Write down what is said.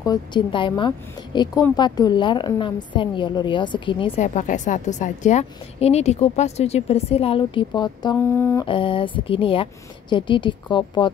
Cintai mau iku 4 dolar 6 sen ya lur ya. Segini saya pakai satu saja. Ini dikupas, cuci bersih, lalu dipotong segini ya. Jadi dipotong.